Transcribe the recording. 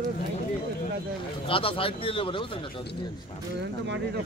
কাদা সাইড দিয়ে নেবো, বুঝলেন?